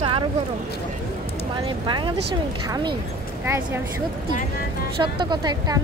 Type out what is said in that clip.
আরো গরম, মানে বাংলাদেশে আমি ঘামি গাইস, আমি সত্যি সত্য কথা একটা।